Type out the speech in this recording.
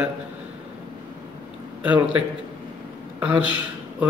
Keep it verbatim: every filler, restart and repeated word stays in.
Aortic arch.